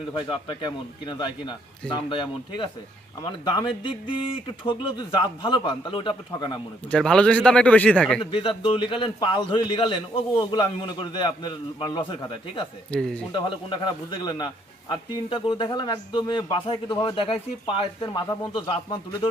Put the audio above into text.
ভাই জাতটা কেমন, কিনা যায় কিনা, দামটা এমন, ঠিক আছে। মানে দামের দিক দিয়ে একটু ঠকলেও যদি জাত ভালো পান তাহলে ওটা আপনি ঠকা না মনে করি। যার ভালো জিনিসের দাম একটু বেশি থাকে। আপনি বেজাত গরু লিগালেন, পাল ধরে লিগালেন, ওগুলো আমি মনে করি যে আপনার মানে লসের খাতায়, ঠিক আছে। জি জি জি। কোনটা ভালো কোনটা খারাপ বুঝতে গেলেন না। আর তিনটা গরু দেখালাম একদম বাছাই কিন্তু ভাবে দেখাইছি, পায়ের মাথা পর্যন্ত জাতমান তুলে ধরে।